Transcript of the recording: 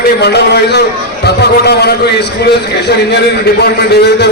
మండల వైజ్ తప్పకుండా మనకు ఈ school education engineering department ఏదైతే.